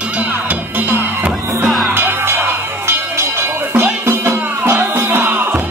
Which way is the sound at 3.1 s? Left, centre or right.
Right.